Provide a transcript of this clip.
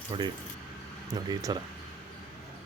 ನೋಡಿ ನೋಡಿ ಈ ಥರ.